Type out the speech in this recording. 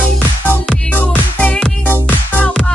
Unti-unti.